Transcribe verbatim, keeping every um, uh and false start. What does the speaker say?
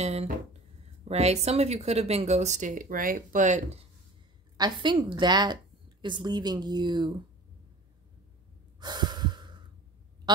Right? Some of you could have been ghosted, right? But I think that is leaving you